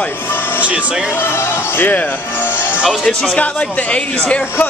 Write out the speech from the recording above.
Is she a singer? Yeah. And she's got like the 80s haircut.